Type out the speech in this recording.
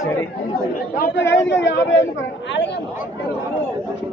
75 58.